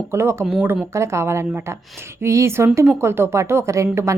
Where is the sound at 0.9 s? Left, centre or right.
Right.